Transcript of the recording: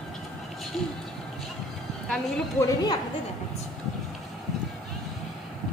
আমি এগুলো পরে নিয়ে আপনাদের দেখাচ্ছি।